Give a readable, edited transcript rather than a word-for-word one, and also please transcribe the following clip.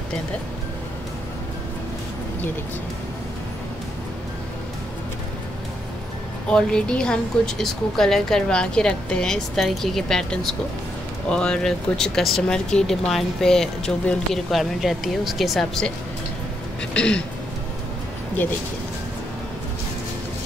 हैं इधर। ये देखिए, ऑलरेडी हम कुछ इसको कलर करवा के रखते हैं इस तरीके के पैटर्न्स को, और कुछ कस्टमर की डिमांड पे जो भी उनकी रिक्वायरमेंट रहती है उसके हिसाब से। ये देखिए।